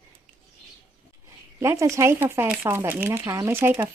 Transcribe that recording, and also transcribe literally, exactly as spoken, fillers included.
และจะใช้กาแฟซองแบบนี้นะคะ ไม่ใช่กาแฟ